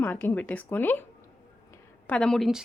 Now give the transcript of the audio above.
Marking పెట్టేసుకొని 13 ఇంచులు.